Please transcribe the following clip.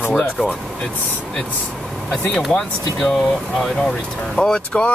Know where it's going. I think it wants to go. Oh, it already turned. Oh, it's gone.